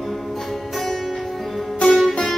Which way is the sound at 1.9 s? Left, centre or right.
Centre.